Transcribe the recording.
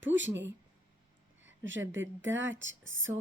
Później, żeby dać sobie.